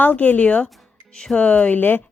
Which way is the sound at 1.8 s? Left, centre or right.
Left.